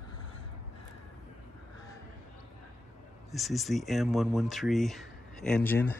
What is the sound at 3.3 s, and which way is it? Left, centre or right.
Speech, centre.